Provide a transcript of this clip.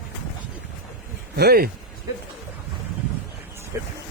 เฮ้ย